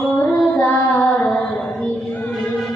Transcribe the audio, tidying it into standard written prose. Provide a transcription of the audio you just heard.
খবরদার।